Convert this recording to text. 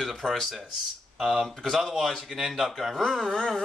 The process, because otherwise you can end up going.